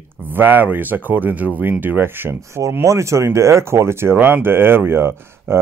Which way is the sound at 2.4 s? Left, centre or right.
Right.